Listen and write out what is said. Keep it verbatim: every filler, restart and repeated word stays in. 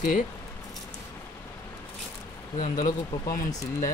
இது அந்தளவுக்கு பர்ஃபார்மன்ஸ் இல்லை.